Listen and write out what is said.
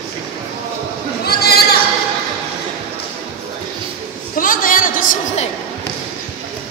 Come on, Diana. Come on, Diana, do something.